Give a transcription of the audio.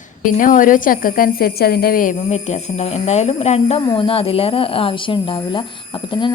പിന്നെ ഓരോ ചക്കക്കനുസരിച്ച് അതിന്റെ വേവും വ്യത്യാസം ഉണ്ടാവും. എന്തായാലും രണ്ടോ മൂന്നോ അതിലേറെ ആവശ്യം ഉണ്ടാവില്ല. അപ്പോൾ തന്നെ.